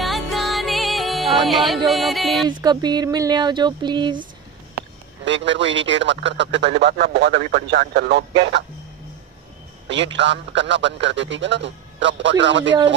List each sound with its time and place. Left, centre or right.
0.0 s music: centre
2.6 s speech: centre
5.2 s a man's voice: right
9.8 s a man's voice: right